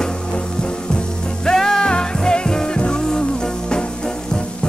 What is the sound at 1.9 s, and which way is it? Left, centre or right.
Music, left.